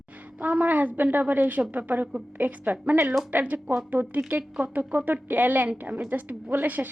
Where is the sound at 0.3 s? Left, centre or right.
Right.